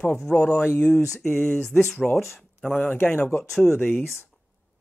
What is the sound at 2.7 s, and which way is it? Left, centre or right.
Speech, left.